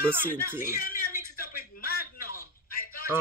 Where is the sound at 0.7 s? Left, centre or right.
Left.